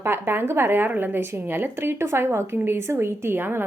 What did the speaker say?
Bank പറയാറുള്ളതെന്ന് വെച്ച് കഴിഞ്ഞാൽ 3 to 5 working days wait ചെയ്യുക.